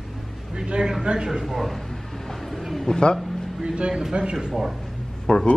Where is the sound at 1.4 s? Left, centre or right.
Centre.